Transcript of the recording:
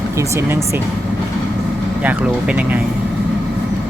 กินชิ้นหนึ่งสิ อยากรู้เป็นยังไง